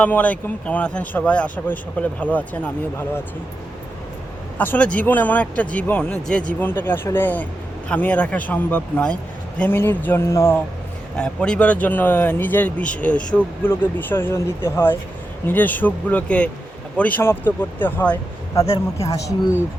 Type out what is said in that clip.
আসসালামু আলাইকুম, কেমন আছেন সবাই? আশা করি সকলে ভালো আছেন, আমিও ভালো আছি। আসলে জীবন এমন একটা জীবন যে জীবনটাকে আসলে থামিয়ে রাখা সম্ভব নয়। ফ্যামিলির জন্য, পরিবারের জন্য নিজের সুখগুলোকে বিসর্জন দিতে হয়, নিজের সুখগুলোকে পরিসমাপ্ত করতে হয়, তাদের মুখে হাসি।